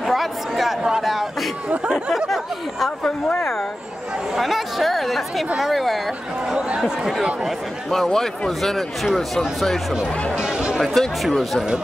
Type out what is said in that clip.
Brats got brought out. Out from where? I'm not sure. They just came from everywhere. My wife was in it. She was sensational. I think she was in it.